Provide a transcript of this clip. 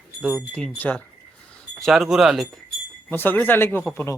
2, 3, 4, चार गुरं आलेत. मग सगळीच आले की हो पप्पा?